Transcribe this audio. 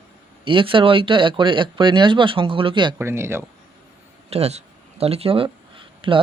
X আর ওয়াইটা এক করে এক করে নিয়ে আসবো আর সংখ্যাগুলোকে এক করে নিয়ে যাবো, ঠিক আছে? তাহলে কী হবে? প্লাস।